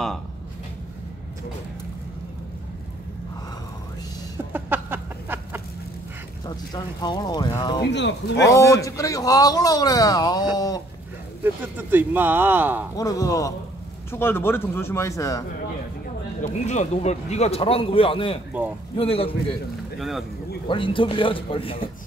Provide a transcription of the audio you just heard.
짜 진짜 확 올라오네. 아우. 홍준아 그거 왜 안 해? 찌끄레기 확 올라오네. 아우. 뜨뜨뜨뜨 임마. 오늘 그 축구할 때 머리통 조심하이세. 야 홍준아 너 네가 잘하는 거 왜 안 해? 뭐? 연애가 중계. 연애가 중계. 빨리 인터뷰해야지 빨리.